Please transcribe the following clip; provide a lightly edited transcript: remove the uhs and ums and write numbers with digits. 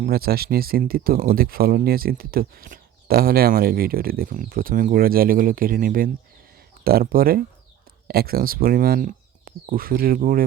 কুমড়া চাষ নিয়ে চিন্তিত, অধিক ফলন নিয়ে চিন্তিত, তাহলে আমার এই ভিডিওটি দেখুন। প্রথমে গোড়ার জালিগুলো কেটে নেবেন, তারপরে 1 চামচ পরিমাণ কুসুরের গুড়।